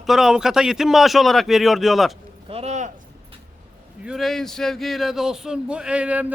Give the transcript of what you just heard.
Doktora, avukata yetim maaşı olarak veriyor diyorlar. Kara yüreğin sevgiyle dolsun bu eylemde.